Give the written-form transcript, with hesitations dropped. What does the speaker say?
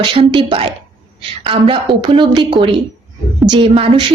প্রশান্তি পায়। আমরা উপলব্ধি করি যে মানুষের।